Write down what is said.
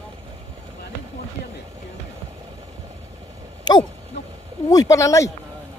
អូ អូយ ប៉ុណ្ណាណី។